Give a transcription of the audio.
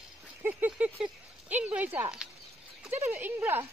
ꯏꯪꯕ꯭ꯔꯣ ꯏꯆꯥ? ꯏꯆꯥ ꯏꯪꯕ꯭ꯔꯥ?